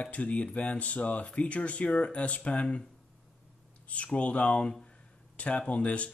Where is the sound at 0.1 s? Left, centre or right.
Left.